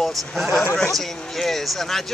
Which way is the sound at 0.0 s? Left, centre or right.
Centre.